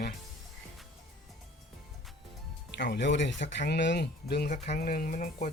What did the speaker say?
เอาเร็วดิสักครั้งหนึ่งดึงสักครั้งหนึ่งไม่ต้องกลัว